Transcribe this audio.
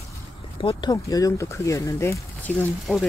보통 요 정도 크기였는데 지금 올해.